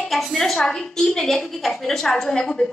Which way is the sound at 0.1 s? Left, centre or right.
Centre.